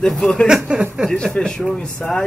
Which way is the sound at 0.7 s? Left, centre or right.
Right.